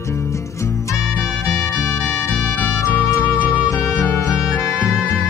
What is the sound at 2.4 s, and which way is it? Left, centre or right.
Music, left.